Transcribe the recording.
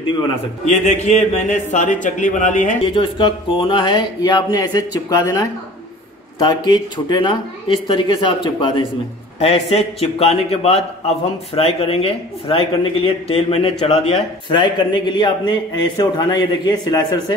भी बना सकते हैं। ये देखिए मैंने सारी चकली बना ली है। ये जो इसका कोना है ये आपने ऐसे चिपका देना है ताकि छूटे ना, इस तरीके से आप चिपका दें इसमें। ऐसे चिपकाने के बाद अब हम फ्राई करेंगे। फ्राई करने के लिए तेल मैंने चढ़ा दिया है। फ्राई करने के लिए आपने ऐसे उठाना है, ये देखिए स्लाइसर से।